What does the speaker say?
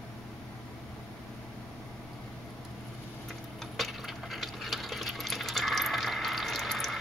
(no speech)